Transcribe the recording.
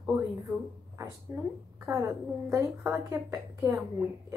Horrível. Acho que não, cara, não dá nem pra falar que é ruim.